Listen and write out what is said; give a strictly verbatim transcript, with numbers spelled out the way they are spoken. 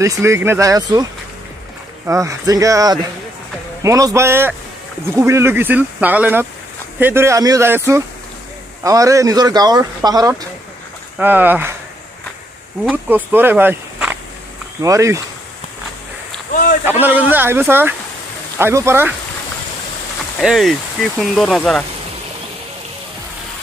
ৰিক্স লৈ কিনে যাই আছোঁ। যেনেকৈ মনোজ ভাইয়ে জুকু ভেলীলৈ গৈছিল নাগালেণ্ডত, সেইদৰে আমিও যাই আছোঁ আমাৰ এই নিজৰ গাঁৱৰ পাহাৰত। বহুত কষ্টৰে ভাই, নোৱাৰি। আপোনালোকে যদি আহিব চা আহিব পাৰা। এই কি সুন্দৰ নাজাৰা।